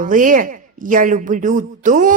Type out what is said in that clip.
Але я люблю.